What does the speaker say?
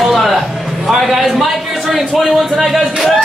Hold on to that. All right, guys, Mike here is turning 21 tonight, guys. Give it up.